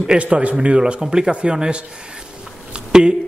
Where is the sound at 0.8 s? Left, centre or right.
Centre.